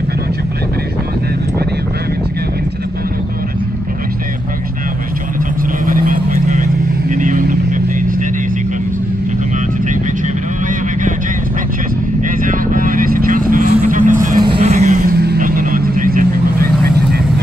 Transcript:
Penultimate finish was there, was ready and raring to go into the final corner, from which they approach now, was Johnny Thompson already halfway through it in the York number 15, steady as he comes to come out to take victory. But oh, here we go, James Pitchers is out wide. It's a chance for Tomlinson. There he goes on the line to take second from James Pitchers in.